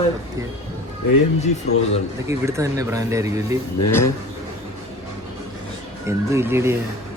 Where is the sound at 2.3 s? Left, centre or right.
Centre.